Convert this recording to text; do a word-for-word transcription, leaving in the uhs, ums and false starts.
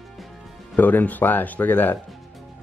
Built-in flash, look at that.